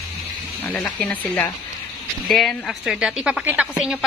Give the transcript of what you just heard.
Malalaki na sila. Then, after that, ipapakita ko sa inyo.